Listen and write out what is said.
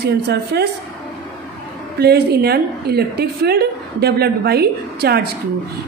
Surface placed in an electric field developed by charge Q.